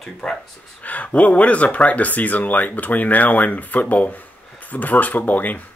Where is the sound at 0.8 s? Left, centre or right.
Left.